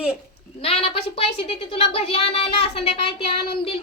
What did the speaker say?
नानापाशी पैसे देते तुला भजी आणायला, संध्याकाळी ते आणून दिल.